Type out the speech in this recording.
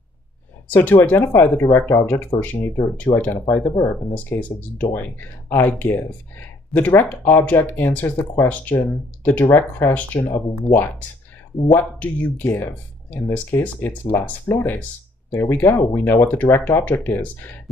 So to identify the direct object, first you need to identify the verb. In this case, it's doy, I give. The direct object answers the question, the direct question of what. What do you give? In this case, it's las flores. There we go. We know what the direct object is.